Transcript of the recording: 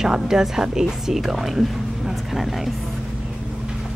Shop does have AC going. That's kind of nice.